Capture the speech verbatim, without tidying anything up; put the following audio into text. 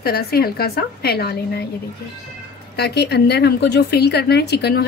तरह से हल्का सा फैला लेना है, ये देखिए, ताकि अंदर हमको जो फिल करना है चिकन।